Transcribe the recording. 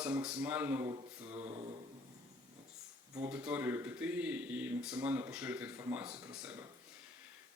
Максимально от в аудиторію піти і максимально поширити інформацію про себе.